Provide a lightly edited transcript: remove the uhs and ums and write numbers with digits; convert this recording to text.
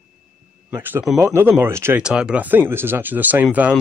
Next up, another Morris J-type, but I think this is actually the same van.